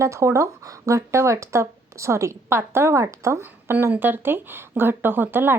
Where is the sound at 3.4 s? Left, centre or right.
Right.